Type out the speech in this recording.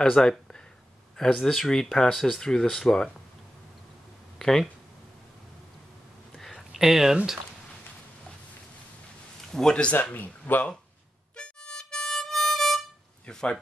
As this reed passes through the slot. Okay? And what does that mean? Well, if I